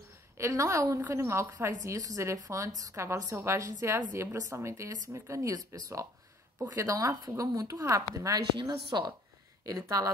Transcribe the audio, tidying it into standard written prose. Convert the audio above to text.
Ele não é o único animal que faz isso, os elefantes, os cavalos selvagens e as zebras também têm esse mecanismo, pessoal. Porque dá uma fuga muito rápida. Imagina só, ele tá lá.